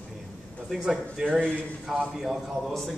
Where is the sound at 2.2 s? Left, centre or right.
Centre.